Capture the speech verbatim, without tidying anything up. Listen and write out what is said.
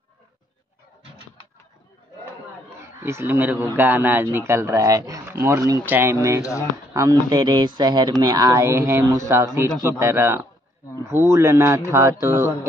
इसलिए मेरे को गाना आज निकल रहा है मॉर्निंग टाइम में। हम तेरे शहर में आए हैं मुसाफिर की तरह, भूलना था तो।